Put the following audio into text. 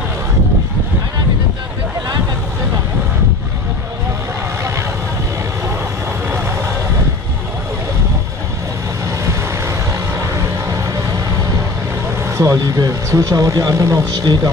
So, liebe Zuschauer, die Antonov steht am